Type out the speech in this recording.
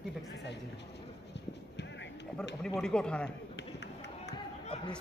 Keep exercising. अपनी body को उठाना है, अपनी।